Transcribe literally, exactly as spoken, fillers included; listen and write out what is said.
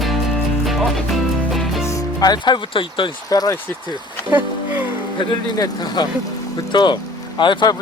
어? 알팔부터 있던 페라리 시트, 베를리네타부터 알팔부터.